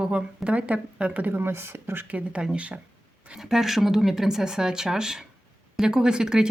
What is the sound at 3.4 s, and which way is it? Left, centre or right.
Speech, centre.